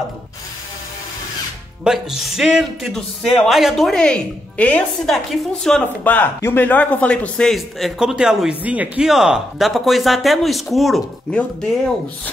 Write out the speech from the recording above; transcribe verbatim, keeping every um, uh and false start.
Gente do céu, ai, adorei. Esse daqui funciona, fubá. E o melhor que eu falei pra vocês, é como tem a luzinha aqui, ó, dá pra coisar até no escuro. Meu Deus.